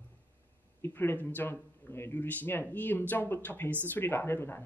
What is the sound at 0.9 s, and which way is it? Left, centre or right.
Speech, left.